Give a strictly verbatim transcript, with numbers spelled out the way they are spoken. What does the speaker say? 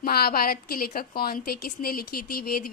महाभारत के लेखक कौन थे, किसने लिखी थी, वेद।